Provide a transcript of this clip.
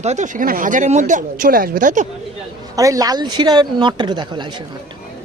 তাই তো? সেখানে হাজারের মধ্যে চলে আসবে, তাই তো? আর এই লাল শিরার নটটা একটু দেখো, লাল শিরার নটটা।